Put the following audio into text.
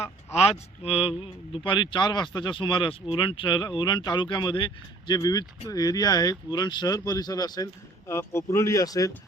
आज दुपारी 4 वाजताच्या सुमारास उरण तालुक्यामध्ये जे विविध एरिया आहेत, उरण शहर परिसर असेल, कोपरोली असेल,